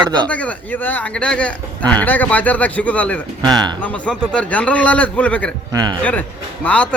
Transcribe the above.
ಇದು ಅಂಗಡ್ಯಾಗ ಬಾಜಾರ್ದಾಗ ಸಿಗುದಲ್ಲ ಇದು. ನಮ್ಮ ಸ್ವಂತ general knowledge full ಬೇಕ್ರಿ. ಏನ್ರಿ ಮಾತು.